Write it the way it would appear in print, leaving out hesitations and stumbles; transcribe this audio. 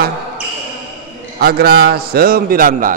Agra 19.